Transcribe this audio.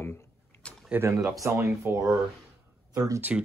It ended up selling for 32.